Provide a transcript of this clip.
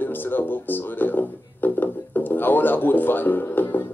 Them still a book, so there. I all a good vibe.